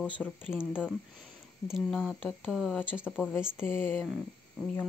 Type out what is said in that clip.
O surprindă. Din toată această poveste, eu